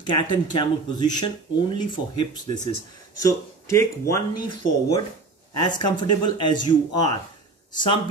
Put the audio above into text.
Cat and camel position only for hips this is. So take one knee forward, as comfortable as you are. Some